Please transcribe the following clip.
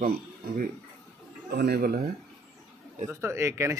अभी होने वाला है। दोस्तों एक।